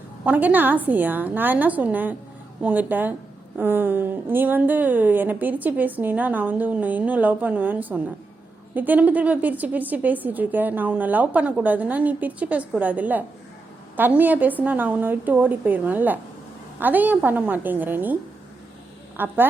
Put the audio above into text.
உனக்கு என்ன ஆசையா? நான் என்ன சொன்னேன் உங்ககிட்ட? நீ வந்து என்னை பிரித்து பேசினீன்னா நான் வந்து உன்னை இன்னும் லவ் பண்ணுவேன்னு சொன்னேன். நீ திரும்ப திரும்ப பிரித்து பிரித்து பேசிகிட்டு இருக்க. நான் உன்னை லவ் பண்ணக்கூடாதுன்னா நீ பிரித்து பேசக்கூடாதுல்ல. தன்மையாக பேசுனா நான் உன்னை விட்டு ஓடி போயிடுவேன்ல. அதை ஏன் பண்ண மாட்டேங்கிற நீ? அப்போ.